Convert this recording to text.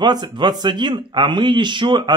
20, 21, а мы еще